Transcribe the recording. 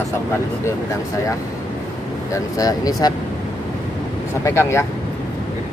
Asapkan dulu dengan pedang saya. Dan saya pegang ya.